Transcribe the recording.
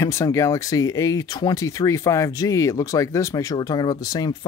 Samsung Galaxy A23 5G. It looks like this. Make sure we're talking about the same phone.